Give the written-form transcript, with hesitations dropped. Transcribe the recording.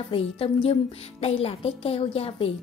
Vị tôm yum, đây là cái keo gia vị.